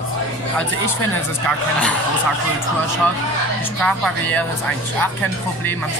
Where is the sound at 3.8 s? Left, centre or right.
Centre.